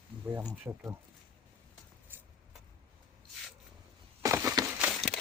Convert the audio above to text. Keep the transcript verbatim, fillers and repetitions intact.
Bo ja muszę to.